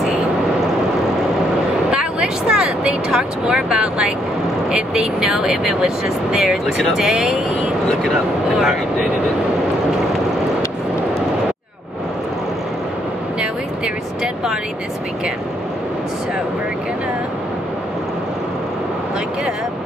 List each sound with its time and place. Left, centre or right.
1.9 s vehicle: centre
3.2 s speech: centre
14.2 s speech: centre